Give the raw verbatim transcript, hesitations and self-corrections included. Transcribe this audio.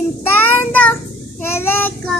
Nintendo.